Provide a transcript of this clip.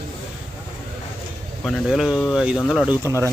12,500 అడుగుతున్నారు.